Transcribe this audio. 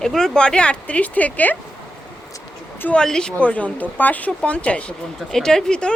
এগুলোর বডি 38 থেকে 44 পর্যন্ত, 550। এটার ভিতর।